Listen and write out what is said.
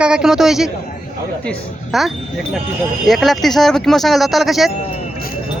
काय किंमत व्हायची? 30. हां, 1,30,000. 1,30,000 रुपये किंमत सांगाल. दाताला कसे आहेत?